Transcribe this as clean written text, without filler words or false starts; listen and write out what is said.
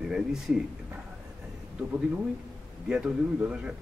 Direi di sì, ma dopo di lui, dietro di lui cosa c'è?